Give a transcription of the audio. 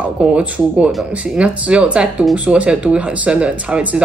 过或出过的东西。那只有在读书而且读得很深的人才会知道。